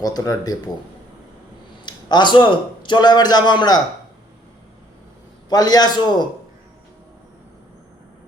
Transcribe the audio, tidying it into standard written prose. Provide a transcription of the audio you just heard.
কতটা ডেপো। আসো, চলো এবার যাবো আমরা, পালিয়ে আসো।